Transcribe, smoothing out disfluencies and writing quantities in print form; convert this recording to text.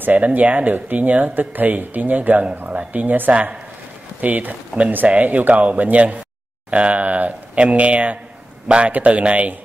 Sẽ đánh giá được trí nhớ tức thì, trí nhớ gần hoặc là trí nhớ xa. Thì mình sẽ yêu cầu bệnh nhân em nghe ba cái từ này.